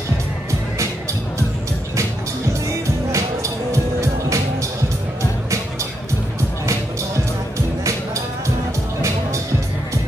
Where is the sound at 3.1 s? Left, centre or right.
Right.